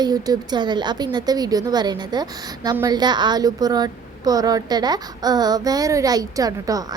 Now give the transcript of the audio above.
YouTube channel. അപ്പോൾ ഇന്നത്തെ video എന്ന് പറയുന്നത് നമ്മളുടെ ആലു പൊറോട്ടയുടെ വേറൊരു ഐറ്റമാണ് കേട്ടോ.